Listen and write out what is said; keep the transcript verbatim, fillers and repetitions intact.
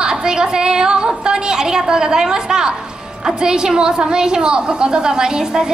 熱いご声援を本当にありがとうございました。暑い日も寒い日も、ここゾゾマリンスタジ